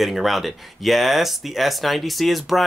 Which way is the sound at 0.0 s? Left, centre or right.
Centre.